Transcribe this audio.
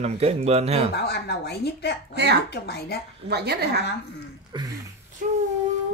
Nằm kế bên ha. Bảo Anh là quậy nhất đó, quậy nhất trong bầy đó. Quậy nhất đấy hả? Ừ.